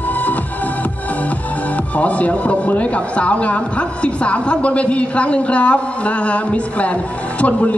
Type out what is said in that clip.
ขอเสียงปรบมือให้กับสาวงามทั้ง 13 ท่านบนเวทีอีกครั้งหนึ่งครับนะฮะมิสแกรนด์ชลบุรี